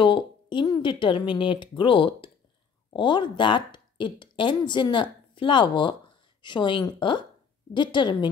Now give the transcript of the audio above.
Show indeterminate growth, or that it ends in a flower showing a determinate.